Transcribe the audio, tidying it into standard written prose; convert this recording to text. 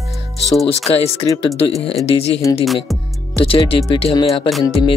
सो उसका स्क्रिप्ट दीजिए हिंदी में। तो ChatGPT हमें यहाँ पर हिंदी में।